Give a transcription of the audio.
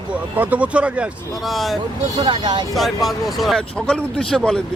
কত বছর আগে আসছে? প্রায় বছর আগে। 4-5 বছর। হ্যাঁ, সকলের উদ্দেশ্যে বলেন।